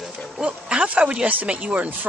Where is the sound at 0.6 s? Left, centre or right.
Right.